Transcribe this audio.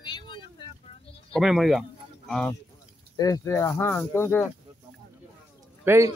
Comemos ya. Ah. Ajá, entonces. Pey.